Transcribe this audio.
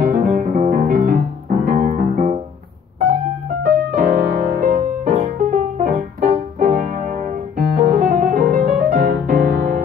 (no speech)